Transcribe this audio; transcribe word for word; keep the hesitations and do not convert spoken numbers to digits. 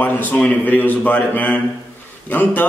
Watching so many videos about it, man. Young Thug.